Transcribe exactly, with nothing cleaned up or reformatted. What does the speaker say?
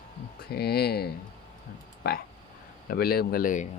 โอเค ไป เราไปเริ่มกันเลยนะครับ